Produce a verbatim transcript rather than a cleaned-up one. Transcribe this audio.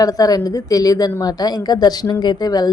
కడతారనేది తెలియదు అనమాట. ఇంకా దర్శనంకి అయితే వెళ్దాం.